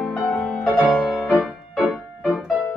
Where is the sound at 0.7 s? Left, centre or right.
Left.